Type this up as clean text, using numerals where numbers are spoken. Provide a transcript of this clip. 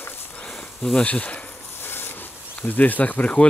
Значит, здесь так прикольно.